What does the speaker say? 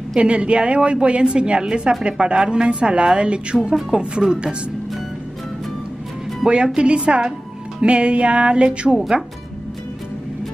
En el día de hoy voy a enseñarles a preparar una ensalada de lechuga con frutas. Voy a utilizar media lechuga.